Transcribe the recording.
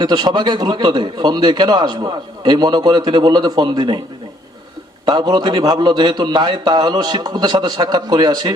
তো সবাইকে গুরুত্ব দেয়, ফোন দিয়ে কেন আসবো এই মনে করে তিনি বললো যে ফোন দি নেই। তারপরও তিনি ভাবলো যেহেতু নাই তাহলেও শিক্ষকদের সাথে সাক্ষাৎ করে আসি।